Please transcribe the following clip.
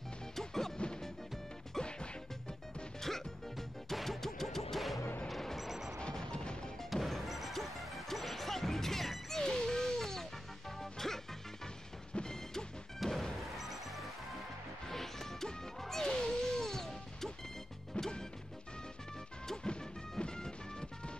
Falcon kick!